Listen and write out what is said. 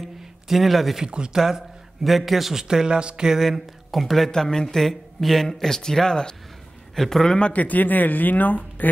Tiene la dificultad de que sus telas queden completamente bien estiradas. El problema que tiene el lino.